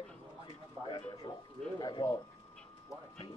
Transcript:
Well.